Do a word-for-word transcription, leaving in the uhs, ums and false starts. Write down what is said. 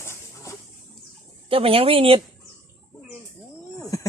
เจ้าเป็นหยังพี่นิด